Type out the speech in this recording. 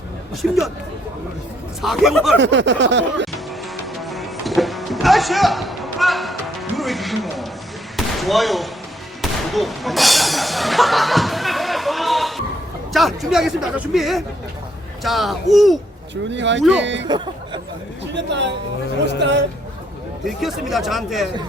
10년 4개월. 나이스! 눈을 왜 뒤집노? 좋아요, 구독. 자, 준비하겠습니다. 자, 준비. 자, 오! 준이 화이팅! 멋있다. 들켰습니다, 저한테.